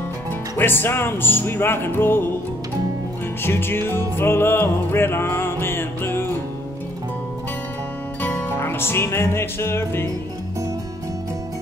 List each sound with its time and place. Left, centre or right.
0.6 s music: left
3.4 s music: left
8.2 s music: left